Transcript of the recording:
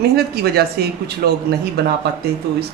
मेहनत की वजह से कुछ लोग नहीं बना पाते, तो इस।